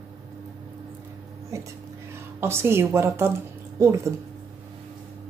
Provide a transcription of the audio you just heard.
Right, I'll see you when I've done all of them.